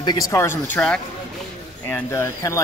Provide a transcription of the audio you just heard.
Biggest cars on the track, and kind of like.